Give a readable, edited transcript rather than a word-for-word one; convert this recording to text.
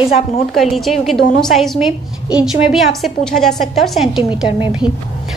आप नोट कर लीजिए, क्योंकि दोनों साइज़ में इंच में भी आपसे पूछा जा सकता है और सेंटीमीटर में भी।